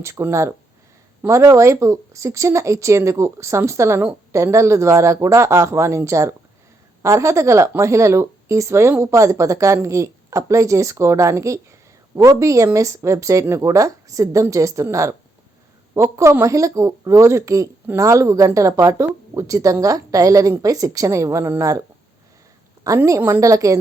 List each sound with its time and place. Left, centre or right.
0.0 s a woman's voice: right
23.0 s speech: right